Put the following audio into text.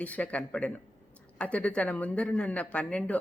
Elisha కనపడెను. అతడు తన ముందరనున్న 12